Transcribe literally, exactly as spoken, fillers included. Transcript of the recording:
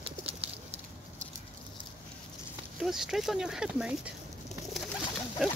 It was straight on your head, mate. Oh.